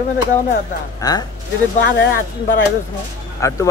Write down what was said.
হ্যাঁ, যদি বাড়ে আর বাড়াই। আর তো।